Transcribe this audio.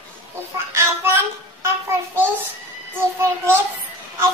E for elephant, F for fish, G for grapes, H.